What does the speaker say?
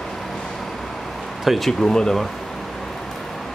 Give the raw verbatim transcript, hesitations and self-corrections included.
他有去 groomer 的吗？